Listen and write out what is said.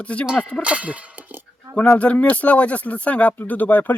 जीवन असतं बरं का आपलं. कोणाला जर मेस लावायचं असलं तर सांगा, आपलं दुधूबाई.